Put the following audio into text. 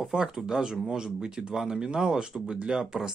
По факту даже может быть и два номинала, чтобы для простоты.